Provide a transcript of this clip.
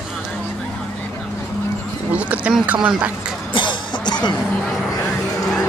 Look at them coming back.